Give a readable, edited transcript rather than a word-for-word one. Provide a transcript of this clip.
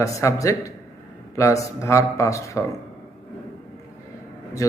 Subject plus verb past form.